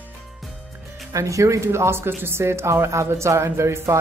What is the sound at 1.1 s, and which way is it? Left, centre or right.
Speech, right.